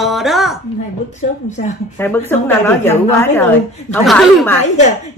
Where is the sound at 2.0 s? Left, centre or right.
Centre.